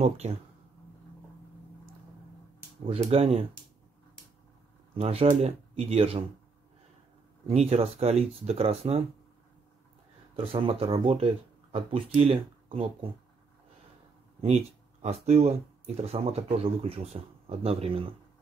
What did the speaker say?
Кнопки выжигания. Нажали и держим. Нить раскалится до красна. Трансформатор работает. Отпустили кнопку. Нить остыла, и трансформатор тоже выключился одновременно.